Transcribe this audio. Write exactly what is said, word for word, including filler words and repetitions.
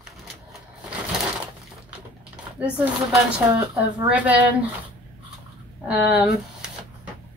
This is a bunch of, of ribbon. Um,